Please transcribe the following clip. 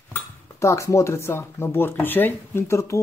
Так смотрится набор ключей Intertool.